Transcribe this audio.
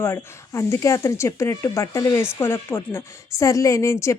అందుకే అతను చెప్పినట్టు బట్టలు వేసుకోలేకపోతున్నా. సర్లే, నేను.